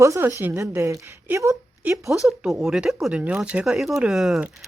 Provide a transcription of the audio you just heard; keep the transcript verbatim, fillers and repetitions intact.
버섯이 있는데 이, 버, 이 버섯도 오래됐거든요. 제가 이거를.